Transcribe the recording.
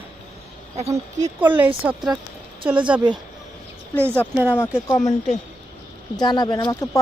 এখন কি করলে এই ছত্রাক চলে যাবে, প্লিজ আপনারা আমাকে কমেন্টে জানাবেন। আমাকে।